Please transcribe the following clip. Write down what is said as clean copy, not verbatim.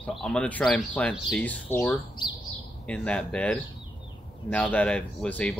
So I'm gonna try and plant these four in that bed now that I was able.